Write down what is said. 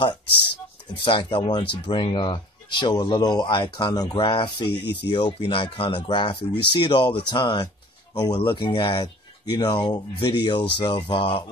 Huts. In fact, I wanted to show a little iconography, Ethiopian iconography. We see it all the time when we're looking at, you know, videos of